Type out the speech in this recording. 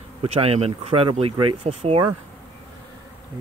which I am incredibly grateful for.